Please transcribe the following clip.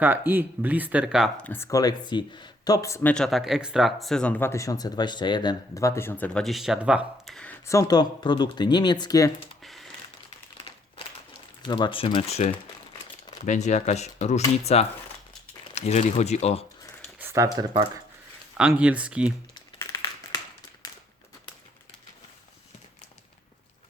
I blisterka z kolekcji Topps Match Attax Extra sezon 2021-2022. Są to produkty niemieckie. Zobaczymy, czy będzie jakaś różnica, jeżeli chodzi o starter pack angielski.